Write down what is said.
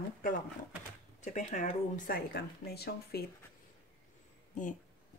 กล่อง จะไปหารูมใส่กันในช่องฟรีซ นี่